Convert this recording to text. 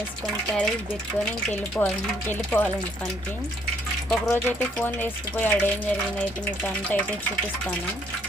వేసుకొని క్యారేజ్ పెట్టుకొని ఇంకెళ్ళిపోవాలండి పనికి. ఒకరోజు అయితే ఫోన్ తీసుకుపోయి ఆడ ఏం జరిగింది అయితే మీకు అంతా అయితే చూపిస్తాను.